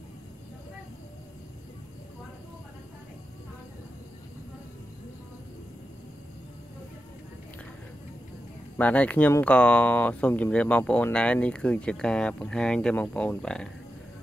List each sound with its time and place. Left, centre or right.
8.7 s speech: centre